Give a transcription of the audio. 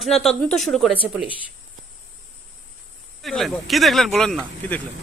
ঘটনা তদন্ত শুরু করেছে পুলিশ। দেখলেন কি দেখলেন বলেন না, কি দেখলেন?